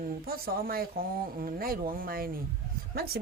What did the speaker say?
พ.ศ. ใหม่ของในหลวงใหม่นี่ มันสิ